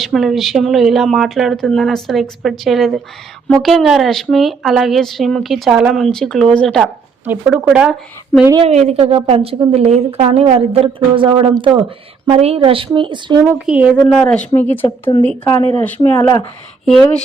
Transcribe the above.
రష్మిల విషయంలో ఇలా మాట్లాడుతుందని అసలు ఎక్స్పెక్ట్ చేయలేదు. ముఖ్యంగా రష్మి అలాగే శ్రీముఖి చాలా మంచి క్లోజ్ అట. ఎప్పుడు కూడా మీడియా వేదికగా పంచుకుంది లేదు, కానీ వారిద్దరు క్లోజ్ అవ్వడంతో మరి రష్మి శ్రీముఖి ఏదున్నా రష్మికి చెప్తుంది. కానీ రష్మి అలా ఏ విషయం.